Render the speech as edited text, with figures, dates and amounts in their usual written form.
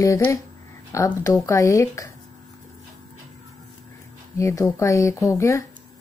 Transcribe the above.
ले गए। अब 2 का 1, ये 2 का 1 हो गया।